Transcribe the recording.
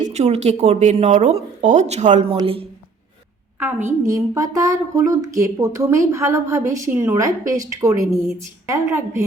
চুলকে করবে নরম ও ঝলমলে। আমি নিম পাতা আর হলুদকে প্রথমেই ভালোভাবে শিলনোড়ায় পেস্ট করে নিয়েছি। খেয়াল রাখবেন।